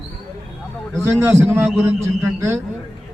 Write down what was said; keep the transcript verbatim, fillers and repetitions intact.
నిజంగా సినిమా గురించి ఏంటంటే.